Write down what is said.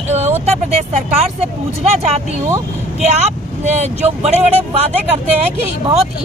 उत्तर प्रदेश सरकार से पूछना चाहती हूँ कि आप जो बड़े बड़े वादे करते हैं कि बहुत।